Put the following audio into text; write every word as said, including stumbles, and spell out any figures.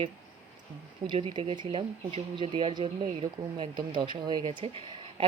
পুজো দিতে গেছিলাম, পুজো পুজো দেওয়ার জন্য এরকম একদম দশা হয়ে গেছে।